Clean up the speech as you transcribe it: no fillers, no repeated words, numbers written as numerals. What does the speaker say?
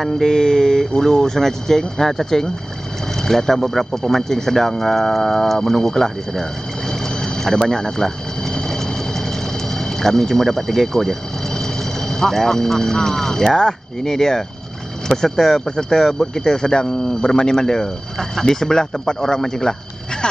Di ulu Sungai Cacing, kelihatan beberapa pemancing sedang menunggu kelah di sana. Ada banyak nak kelah. Kami cuma dapat 3 ekor je. Dan ya, ini dia peserta-peserta bot kita sedang bermandi-manda di sebelah tempat orang mancing kelah.